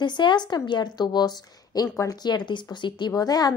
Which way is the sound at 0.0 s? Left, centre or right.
Left.